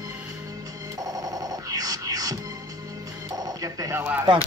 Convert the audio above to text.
Get the hell out of here.